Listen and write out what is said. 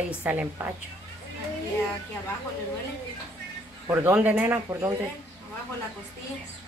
Ahí está el empacho. Aquí abajo le duele. ¿Por dónde, nena? ¿Por dónde? Abajo la costilla.